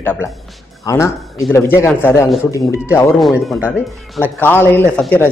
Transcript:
போயிட்டாப்புல. ஆனால் இதில் விஜயகாந்த் சார் அங்கே ஷூட்டிங் முடிச்சுட்டு அவரும் இது பண்ணுறாரு. ஆனால் காலையில் சத்யராஜ்.